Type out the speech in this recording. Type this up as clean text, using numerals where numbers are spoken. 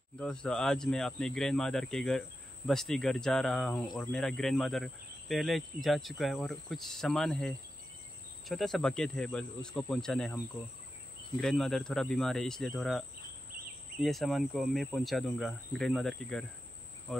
दोस्तों, आज मैं अपने ग्रैंड मदर के घर, बस्ती घर जा रहा हूँ और मेरा ग्रैंड मदर पहले जा चुका है और कुछ सामान है, छोटा सा बकेट है, बस उसको पहुँचाना है हमको। ग्रैंड मदर थोड़ा बीमार है, इसलिए थोड़ा ये सामान को मैं पहुँचा दूँगा ग्रैंड मदर के घर। और